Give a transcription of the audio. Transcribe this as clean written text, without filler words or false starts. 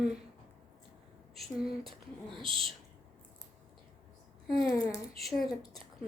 Şunun takımı var. Şöyle bir takım.